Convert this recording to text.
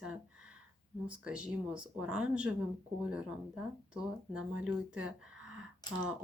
Ну, скажімо, з оранжевим кольором, да, то намалюйте.